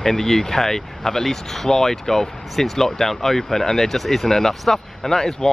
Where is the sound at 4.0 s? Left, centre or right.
Centre.